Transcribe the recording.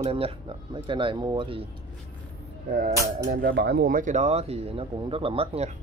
Anh em nha. Đó, mấy cây này mua thì anh em ra bãi mua mấy cái đó thì nó cũng rất là mắc nha.